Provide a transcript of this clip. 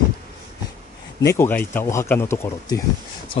猫がいたお墓のところっていう、そ